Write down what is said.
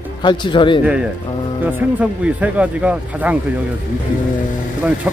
갈치절임. 예, 예. 아. 그 생선구이 세 가지가 가장 그 여기서 인기. 예. 그다음에.